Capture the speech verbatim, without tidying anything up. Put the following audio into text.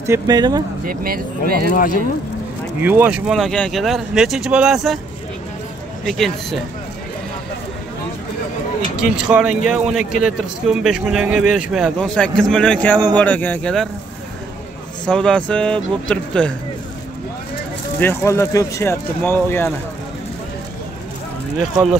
Tepmaydimi? Tepmaydi, suzmaydi. Yuvosh mol ekan akalar. Nechinchi bolasi? Ikkinchisi. Ikkinchi qoringa o'n ikki litr sutga o'n besh millionga berishmayapti. o'n sakkiz million kami bor ekan akalar. Savdosi bo'lib turibdi. Dehqonlar ko'p tushyapti mol olgani. Dehqonlar.